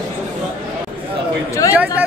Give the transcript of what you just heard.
Join.